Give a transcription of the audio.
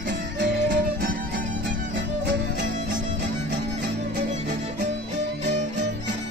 (no speech)